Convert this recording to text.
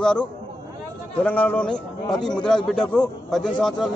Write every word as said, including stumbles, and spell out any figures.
గారు తెలంగాణలోని ప్రతి ముదిరాజ్ బిడ్డకు పద్దెనిమిది సంవత్సరాలు.